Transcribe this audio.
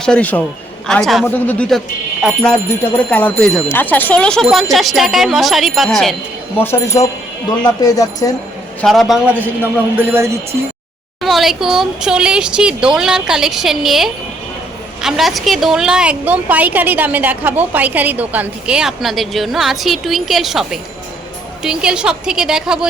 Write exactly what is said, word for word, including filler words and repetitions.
মশারি সহ। আর আচ্ছা। এটার মধ্যে কিন্তু দুইটা আপনার দুইটা করে কালার পেয়ে যাবেন। আচ্ছা, ষোলোশো পঞ্চাশ টাকায় প্রত্যেকটা দোলনা- মশারি পাচ্ছেন। হ্যাঁ, মশারি সব দোলনা পেয়ে যাচ্ছেন। সারা বাংলাদেশে কিন্তু আমরা হোম ডেলিভারি দিচ্ছি। আসসালামু আলাইকুম, চলে এসেছি দোলনার কালেকশন নিয়ে। আমরা আজকে দোলনা একদম পাইকারি দামে দেখাবো, পাইকারি দোকান থেকে আপনাদের জন্য। আছি টুইঙ্কেল শপে, টুইঙ্কেল শপ থেকে দেখাবো।